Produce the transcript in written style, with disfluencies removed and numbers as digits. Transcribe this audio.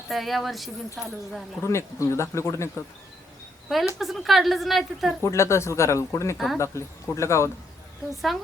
आता या वर्षी बिन चालू झालं. कुठून निघतात तुमचे दाखले, कुठून निघतात? पहिल्यापासून काढलंच नाही ते तर. कुठल्या तहसील करायला कुठे निघतात दाखले, कुठल्या गावात? तर सांगू.